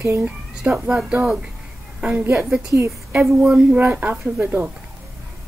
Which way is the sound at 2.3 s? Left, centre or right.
Centre.